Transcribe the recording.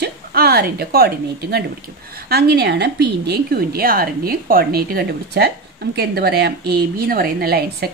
ആറിന്റെ കോർഡിനേറ്റും കണ്ടുപിടിക്കും. അങ്ങനെയാണ് പിന്റെയും ക്യൂവിന്റെയും ആറിന്റെയും കോർഡിനേറ്റ് കണ്ടുപിടിച്ചാൽ നമുക്ക് എന്ത് പറയാം? AB എന്ന് പറയുന്ന ലൈൻ.